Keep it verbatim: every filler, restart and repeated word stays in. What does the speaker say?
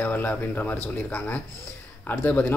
தேவையில்ல அப்படின்ற மாதிரி சொல்லியிருக்காங்க. அடுத்தது பார்த்திங்கன்னா.